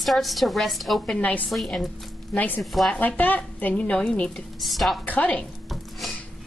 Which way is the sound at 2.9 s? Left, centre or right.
Left.